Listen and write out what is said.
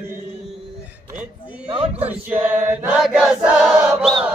Nagasaba.